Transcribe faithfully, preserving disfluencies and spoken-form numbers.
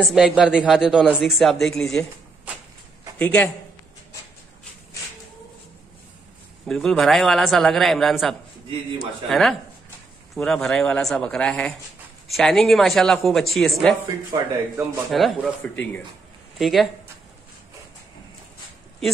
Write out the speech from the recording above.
मैं एक बार दिखा देता हूँ नजदीक से, आप देख लीजिए। ठीक है, बिल्कुल भराई वाला सा लग रहा है इमरान साहब। जी जी माशाअल्लाह, है ना, पूरा भराई वाला सा बकरा है। शाइनिंग भी माशाल्लाह खूब अच्छी है इसमें, फिट फाट है एकदम बकरा, है ना? पूरा फिटिंग है। ठीक है। इस।